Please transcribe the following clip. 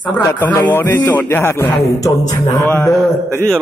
จัดตรงเดอะวอลนี่โจทย์ยากเลย แข่งจนชนะ เพราะว่า เลิศ แต่ที่จะ